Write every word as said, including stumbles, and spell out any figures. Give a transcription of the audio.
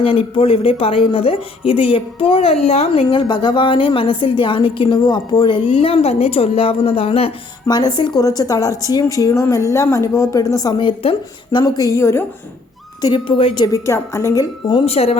ഞാൻ ഇപ്പോൾ ഇവിടെ പറയുന്നത്. ഇത് എപ്പോഴെല്ലാം നിങ്ങൾ ഭഗവാനെ മനസ്സിൽ ധ്യാനിക്കുന്നുവോ അപ്പോഴെല്ലാം തന്നെ ചൊല്ലാവുന്നതാണ്. മനസ്സിൽ കുറച്ച് തളർച്ചയും ക്ഷീണവും എല്ലാം അനുഭവപ്പെടുന്ന സമയത്തും നമുക്ക് ഈ ഒരു തിരുപ്പുകഴ് ജപിക്കാം. അല്ലെങ്കിൽ ഓം ശരവണ.